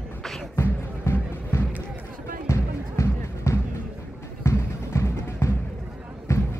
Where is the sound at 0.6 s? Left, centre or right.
Left.